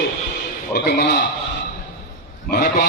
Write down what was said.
ఒక మన.